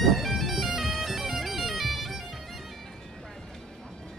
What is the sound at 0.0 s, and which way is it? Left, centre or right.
Bagpipes, centre.